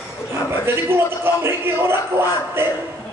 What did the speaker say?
Apa? Jadi kula teko mriki ora kuwatir.